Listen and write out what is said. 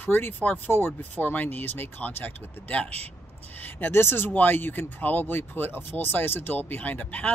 Pretty far forward before my knees make contact with the dash. Now, this is why you can probably put a full-size adult behind a